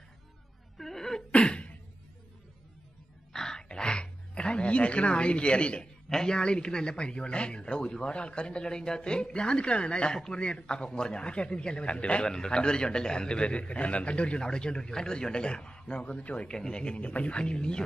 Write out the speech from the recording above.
എടാ, ഈ നിക്കണ ആളെ കേറിയില്ലേ? ഇയാളെ എനിക്ക് നല്ല പരിചയമുള്ള പോലെയുണ്ട്. എടാ, ഒരുപാട് ആൾക്കാരുണ്ടല്ലോ ഇതിന്റെ അകത്ത്. ഞാൻ നിക്കണ പൊക്കം പറഞ്ഞ ചേട്ടൻ. ആ പൊക്കം കുറഞ്ഞ ആ ചേട്ടൻ എനിക്ക് നല്ല പരിചയം. രണ്ടുപേര് വന്നിട്ടുണ്ട്. കണ്ടുപരിചയമുണ്ടല്ലേ? രണ്ടുപേര് വന്നിട്ടുണ്ട്. കണ്ടുപിടിച്ചുണ്ട്, അവിടെ വെച്ച് കണ്ടുപിടിച്ചു. കണ്ടുപരിചയമുണ്ടല്ലേ? നമുക്കൊന്ന് ചോദിക്കാം എങ്ങനെയൊക്കെ നിന്റെ പരിപാടി. നീ.